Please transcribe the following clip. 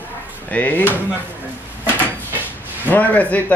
Sí. Nuevecita.